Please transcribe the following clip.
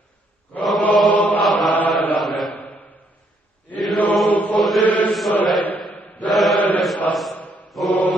Comme aux marins la mer. Il nous faut du soleil, de l'espace.